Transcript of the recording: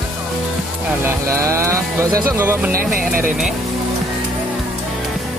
Alah lah, mbok sesuk nggawa meneh nek rene.